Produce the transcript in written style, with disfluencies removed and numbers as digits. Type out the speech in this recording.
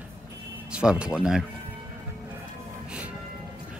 It's 5 o'clock now.